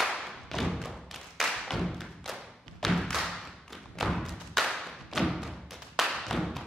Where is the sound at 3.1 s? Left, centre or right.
Centre.